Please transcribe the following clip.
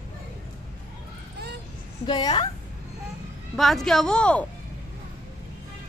गया, बाज गया वो।